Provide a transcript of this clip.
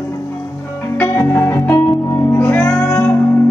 Carol.